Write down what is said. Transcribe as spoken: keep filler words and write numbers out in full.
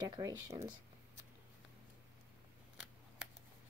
Decorations.